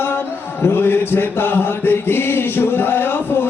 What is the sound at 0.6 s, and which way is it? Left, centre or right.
Chant, left.